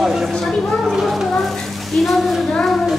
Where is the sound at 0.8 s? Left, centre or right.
Centre.